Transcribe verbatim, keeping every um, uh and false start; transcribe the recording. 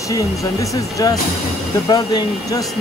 Machines, and this is just the building just.